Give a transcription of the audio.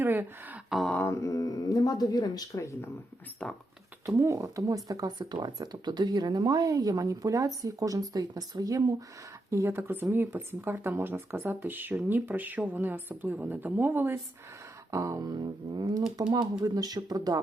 Нема довіри між країнами. Ось так. Тобто, тому ось така ситуація. Тобто довіри немає, є маніпуляції, кожен стоїть на своєму. І я так розумію, по цим картам можна сказати, що ні про що вони особливо не домовились. Ну, по магу видно, що продав.